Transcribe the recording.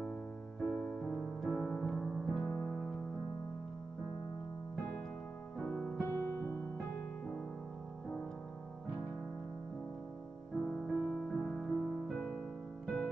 (no speech)